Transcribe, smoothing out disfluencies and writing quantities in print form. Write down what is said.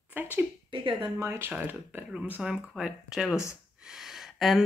It's actually bigger than my childhood bedroom, so I'm quite jealous. And